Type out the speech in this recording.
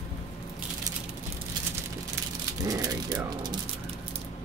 There we go.